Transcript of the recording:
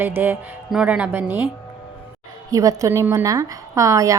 ಇದೆ, ನೋಡೋಣ ಬನ್ನಿ. ಇವತ್ತು ನಿಮ್ಮನ್ನು ಯಾವ.